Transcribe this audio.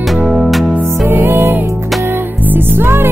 Sickness is what.